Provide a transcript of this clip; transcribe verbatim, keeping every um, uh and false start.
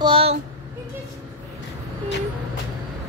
Hello.